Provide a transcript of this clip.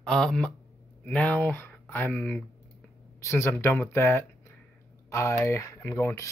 Now since I'm done with that, I am going to